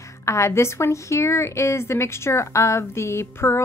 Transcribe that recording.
This one here is the mixture of the